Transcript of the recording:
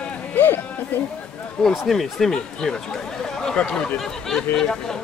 Вон, сними, сними, Мирочка. Как люди.